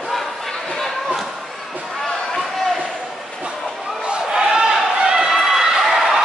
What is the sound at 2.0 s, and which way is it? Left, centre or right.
Chop, centre.